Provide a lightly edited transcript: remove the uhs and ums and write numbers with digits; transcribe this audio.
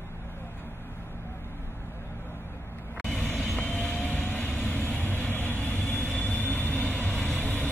(no speech)